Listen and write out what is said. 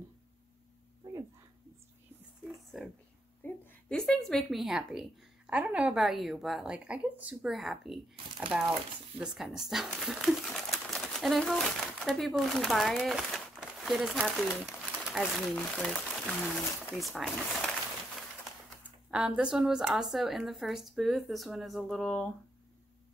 Look at that face. He's so cute. These things make me happy. I don't know about you, but like I get super happy about this kind of stuff. And I hope that people who buy it get as happy as me with these finds. This one was also in the first booth. This one is a little